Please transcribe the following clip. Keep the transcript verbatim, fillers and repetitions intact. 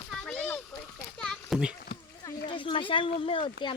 स्मशानभूमी होती.